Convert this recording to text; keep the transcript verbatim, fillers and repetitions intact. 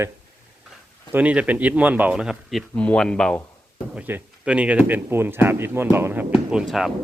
ตัวนี้จะเป็นอิฐมวลเบานะครับ อิฐมวลเบาโอเค ตัวนี้ก็จะเป็นปูนฉาบอิฐมวลเบานะครับ เป็นปูนฉาบ